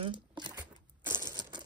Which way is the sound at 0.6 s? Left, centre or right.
Centre.